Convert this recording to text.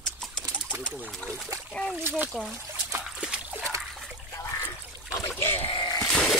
Die is er ook al in geweest. Ja, dat is ook al.